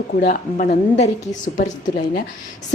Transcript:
కూడా మనందరికీ సుపరిచితులైన.